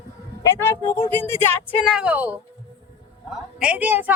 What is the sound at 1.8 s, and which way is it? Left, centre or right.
Speech, centre.